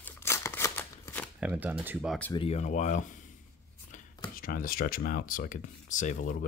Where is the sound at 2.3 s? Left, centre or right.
Left.